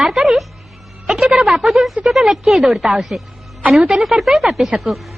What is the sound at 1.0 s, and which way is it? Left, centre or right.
Music, centre.